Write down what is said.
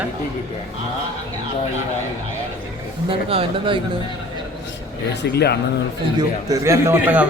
കിട്ടിയ എന്താ കമന്റ് എന്താ? ബേസിക്കലി അണ്ണൻ ഒരു തെറിയല്ല മൊത്തം.